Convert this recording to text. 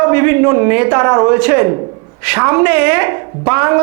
বিভিন্ন নেতারা রয়েছেন। সামনে বাংলা।